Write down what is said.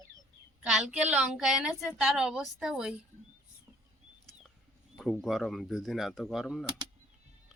কালকে লঙ্কা এনেছে, তার অবস্থা ওই। খুব গরম, দুদিন এত গরম না।